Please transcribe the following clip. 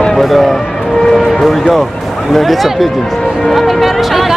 But here we go. We're gonna get some pigeons. Okay, meron siya.